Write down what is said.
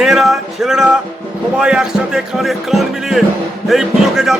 মেয়েরা ছেলেরা সবাই একসাথে কাঁধে কাঁধ মিলিয়ে এই পুজোকে।